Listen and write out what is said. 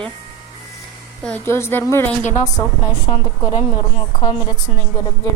Gözlerimin rengi nasıl? Ben şu anda göremiyorum. O kamerasından görebilirim.